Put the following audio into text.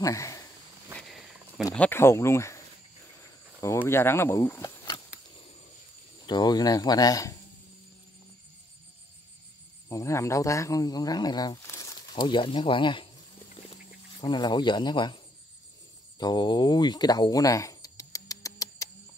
Nè, mình hết hồn luôn à. Trời ơi, cái da rắn nó bự. Trời ơi nè các bạn nè. Mà nó nằm đâu ta? Con rắn này là hổ dện nha các bạn nha. Con này là hổ dện nha các bạn. Trời ơi, cái đầu của nè.